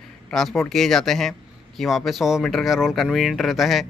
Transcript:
Transport किए जाते हैं कि वहाँ पे 100 मीटर का रोल कन्वीनियंट रहता है।